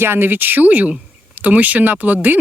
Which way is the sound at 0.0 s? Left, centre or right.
Right.